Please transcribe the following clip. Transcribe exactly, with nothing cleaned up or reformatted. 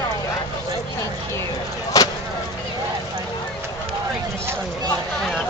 Thank you. Show you a little hat.